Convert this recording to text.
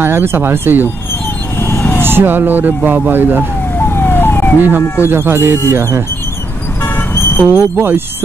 आया भी सफारी से ही हूँ। चलो रे बाबा, इधर भी हमको जगह दे दिया है। ओ भाई।